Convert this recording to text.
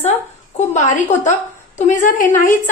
खूप बारीक होतं. तुम्ही जर हे नाही.